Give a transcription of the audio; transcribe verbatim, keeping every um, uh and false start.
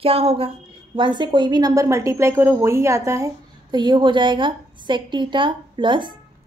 क्या होगा? वन से कोई भी नंबर मल्टीप्लाई करो, वही आता है। तो ये हो जाएगा sec theta plus.